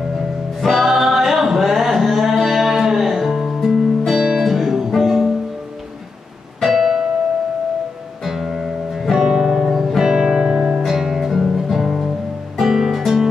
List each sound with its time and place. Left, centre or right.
0.6 s music: centre
6.6 s music: centre
8.2 s music: centre
9.3 s music: centre
9.7 s music: centre
10.1 s music: centre